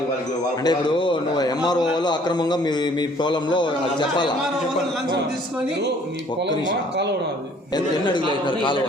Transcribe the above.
అంటే ఇప్పుడు నువ్వు ఎంఆర్ఓలో అక్రమంగా మీ మీ పొలంలో అది చెప్పాలా? లంచం తీసుకొని. ఒక్క నిమిషం. కాలువ అది. ఎన్ని అడుగులు వేసినారు కాలువ?